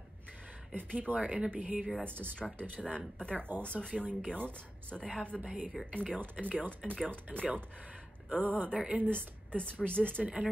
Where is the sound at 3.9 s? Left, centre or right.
Right.